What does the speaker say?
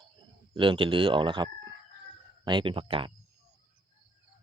เริ่มจะรื้อออกแล้วครับ ไม่ให้เป็นผักกาด